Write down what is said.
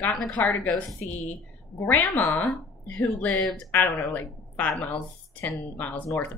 Got in the car to go see Grandma, who lived, I don't know, like 5 miles, 10 miles north of